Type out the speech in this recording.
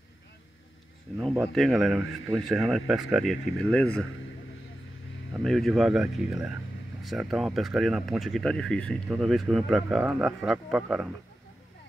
Se não bater, galera, estou encerrando a pescaria aqui, beleza? Tá meio devagar aqui, galera. Acertar uma pescaria na ponte aqui tá difícil, hein? Toda vez que eu venho pra cá, dá fraco pra caramba.